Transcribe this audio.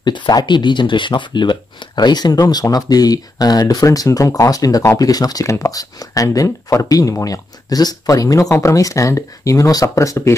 With fatty degeneration of liver. Reye syndrome is one of the different syndrome caused in the complication of chickenpox. And then for P pneumonia, this is for immunocompromised and immunosuppressed patients.